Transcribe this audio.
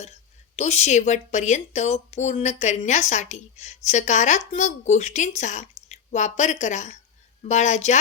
तो शेवटपर्यंत पूर्ण करण्यासाठी सकारात्मक गोष्टींचा वापर करा. बाळा, ज्या